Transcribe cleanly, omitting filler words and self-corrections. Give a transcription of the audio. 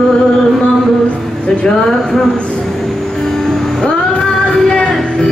Mumbles such a promise. Oh, yes.